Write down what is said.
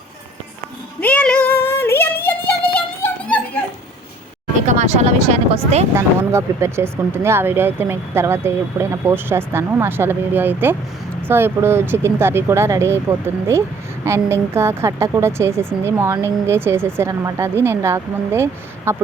లియాలు, లియా, లియా, లియా, లియా, లియా, లియా. ఇక మసాలా విషయానికి వస్తే తను ఓన్గా ప్రిపేర్ చేసుకుంటుంది. ఆ వీడియో అయితే మీకు తర్వాత ఎప్పుడైనా పోస్ట్ చేస్తాను మసాలా వీడియో అయితే. సో ఇప్పుడు చికెన్ కర్రీ కూడా రెడీ అయిపోతుంది. అండ్ ఇంకా ఖట్ట కూడా చేసేసింది, మార్నింగే చేసేసారనమాట. అది నేను రాకముందే అప్పుడు.